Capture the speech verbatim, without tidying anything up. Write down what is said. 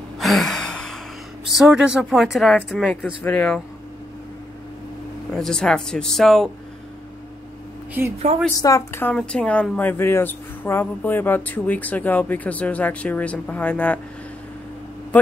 I'm so disappointed I have to make this video. I just have to. So, he probably stopped commenting on my videos probably about two weeks ago because there's actually a reason behind that.